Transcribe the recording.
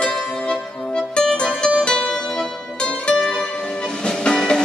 (no speech)